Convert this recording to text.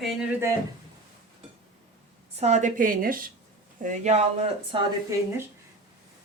Peyniri de sade peynir, yağlı sade peynir.